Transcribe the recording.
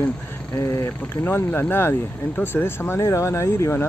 Porque no anda nadie. Entonces de esa manera van a ir y van a